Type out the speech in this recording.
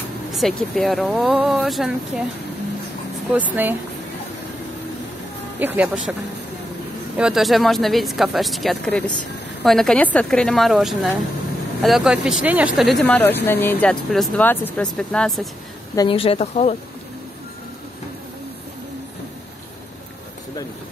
Всякие пироженки вкусные. И хлебушек. И вот уже можно видеть, кафешечки открылись. Ой, наконец-то открыли мороженое. А такое впечатление, что люди мороженое не едят. Плюс 20, плюс 15. Для них же это холод.